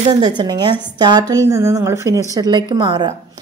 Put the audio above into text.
ഇതെന്താ വെച്ചിട്ടുണ്ടെങ്കിൽ സ്റ്റാർട്ടിൽ നിന്ന് നിങ്ങൾ ഫിനിഷറിലേക്ക് മാറുക.